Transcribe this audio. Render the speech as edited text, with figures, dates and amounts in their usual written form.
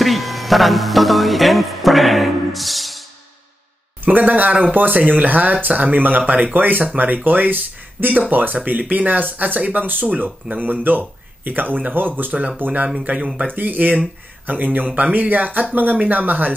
3, Tarantotoy and Friends. Magandang araw po sa inyong lahat, sa aming mga parikoys at marikoys dito po sa Pilipinas at sa ibang sulok ng mundo. Ikauna ho, gusto lang po namin kayong batiin ang inyong pamilya at mga minamahal.